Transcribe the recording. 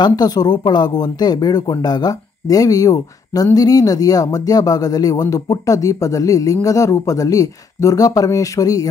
ಶಾಂತ ಸ್ವರೂಪಳಾಗುವಂತೆ ಬೇಡಿಕೊಂಡಾಗ ದೇವಿಯು ನಂದಿನಿ ನದಿಯ ಮಧ್ಯಭಾಗದಲ್ಲಿ ಒಂದು ಪುಟ್ಟ ದೀಪದಲ್ಲಿ ಲಿಂಗದ ರೂಪದಲ್ಲಿ ದುರ್ಗಾ ಪರಮೇಶ್ವರಿ.